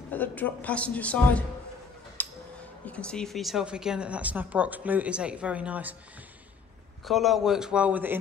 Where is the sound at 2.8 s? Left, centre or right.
Centre.